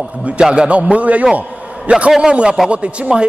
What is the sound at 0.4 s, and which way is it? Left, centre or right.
A man's voice, centre.